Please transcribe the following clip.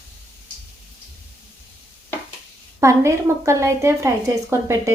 పన్నీర్ ముక్కలను అయితే ఫ్రై చేసుకొని.